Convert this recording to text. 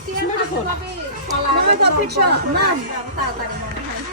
Mama got picture. Mom. তাড়াতাড়ি মনে হয়।